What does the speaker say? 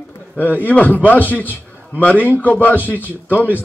Ivan Bašić, Marinko Bašić, Tomislav.